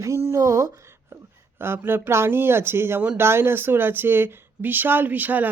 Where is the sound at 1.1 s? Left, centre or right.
Right.